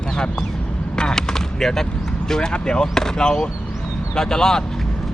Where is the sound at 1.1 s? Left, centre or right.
Centre.